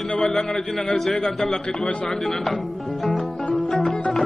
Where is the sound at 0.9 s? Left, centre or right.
Centre.